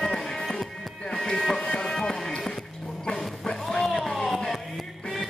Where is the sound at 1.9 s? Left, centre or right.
Centre.